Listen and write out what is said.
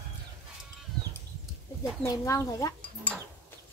Thịt vịt mềm ngon thiệt á.